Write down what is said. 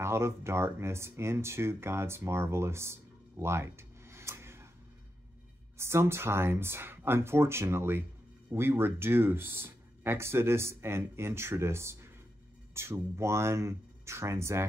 Out of darkness into God's marvelous light. Sometimes, unfortunately, we reduce Exodus and Introduce to one transaction.